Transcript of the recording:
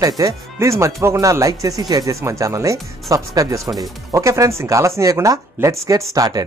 అయితే ప్లీజ్ మర్చిపోకుండా లైక్ చేసి షేర్ చేసి మన ఛానల్ని సబ్స్క్రైబ్ చేసుకోండి. ఓకే ఫ్రెండ్స్, ఇంకా ఆలస్యం చేయకుండా let's get started.